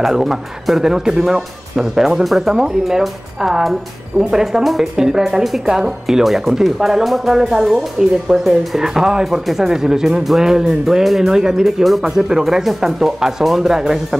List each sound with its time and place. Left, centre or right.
0.0 s speech: centre